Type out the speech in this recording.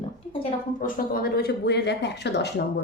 ঠিক আছে, এরকম প্রশ্ন তোমাদের রয়েছে বইয়ে, দেখো 110 নম্বর।